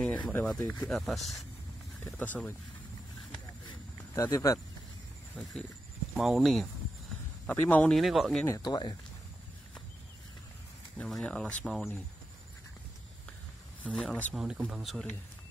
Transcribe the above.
Melewati di atas apa ini? Hati-hati, Fred. Lagi Mauni. Tapi Mauni ini kok gini tua ya. Namanya Alas Mauni. Namanya Alas Mauni Kembang Sore.